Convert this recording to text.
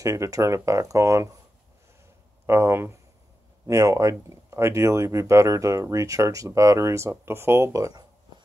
Okay to turn it back on. You know, I'd ideally be better to recharge the batteries up to full, but.